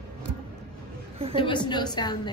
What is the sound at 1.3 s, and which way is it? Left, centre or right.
Speech, centre.